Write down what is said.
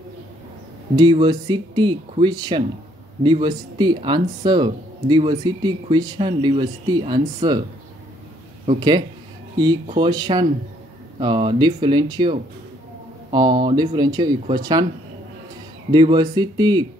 Diversity question, diversity answer, diversity question, diversity answer. Okay, equation, differential or differential equation, diversity.